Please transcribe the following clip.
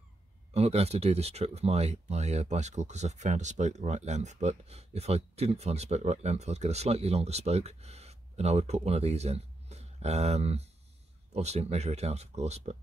I'm not going to have to do this trick with my bicycle because I've found a spoke the right length, but if I didn't find a spoke the right length, I'd get a slightly longer spoke and I would put one of these in. Obviously didn't measure it out, of course, but